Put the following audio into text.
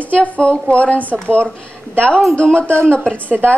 Фолклорен събор. Давам думата на председателя.